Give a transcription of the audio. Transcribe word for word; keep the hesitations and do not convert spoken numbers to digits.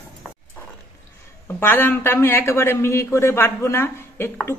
বাদামটা আমি একেবারে মিহি করে বাটবো না, একটু।